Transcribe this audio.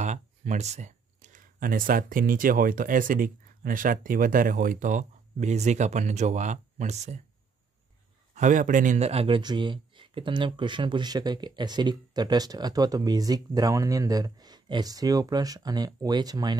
મળશે. અને 7થી નીચે હોય તો એસિડિક અને 7થી વધારે હોય તો બેઝિક આપણને જોવા મળશે. હવે આપણે એની અંદર આગળ જોઈએ કે તમને ક્વેશ્ચન પૂછી શકાય કે એસિડિક, તટસ્થ અથવા તો બેઝિક દ્રાવણની અંદર H3O+ અને OH-.